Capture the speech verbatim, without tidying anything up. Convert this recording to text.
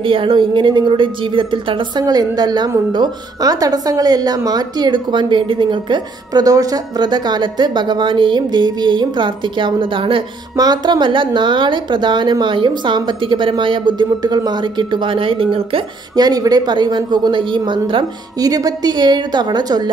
വേണ്ടിയാണോ ഇങ്ങനെ നിങ്ങളുടെ ജീവിതത്തിൽ തടസ്സങ്ങൾ എന്തെല്ലാം ഉണ്ടോ ആ തടസ്സങ്ങളെല്ലാം മാറ്റിയെടുക്കുവാൻ വേണ്ടി നിങ്ങൾക്ക് പ്രദോഷ വ്രതകാലത്ത് ഭഗവാനെയും ദേവിയെയും പ്രാർത്ഥിക്കാവുന്നതാണ്. മാത്രമല്ല, നാളെ പ്രധാനമായും സാമ്പത്തികപരമായ ബുദ്ധിമുട്ടുകൾ മാറിക്കിട്ടുവാനായി നിങ്ങൾക്ക് ഞാൻ ഇവിടെ പറയുവാൻ പോകുന്ന ഈ മന്ത്രം ഇരുപത്തിയേഴ് തവണ ചൊല്ലാം.